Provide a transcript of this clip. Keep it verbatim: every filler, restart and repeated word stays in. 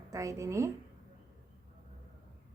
ಇದ್ದೀನಿ.